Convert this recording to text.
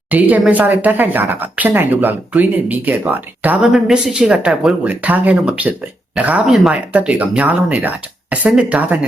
ဒီတမင်းစားတဲ့တိုက်ခိုက်လာတာကဖြစ်နိုင်လို့လားလို့တွေးနေမိခဲ့ပါတယ်။ဒါပေမဲ့မျက်စိရှိကတိုက်ပွဲကိုလည်းထားခဲ့လို့မဖြစ်ပဲ။ငကားပြင်မိုင်းအသက်တွေကများလုံးနေတာကြောင့်အစနစ်ဓာတ်တိုင်နဲ့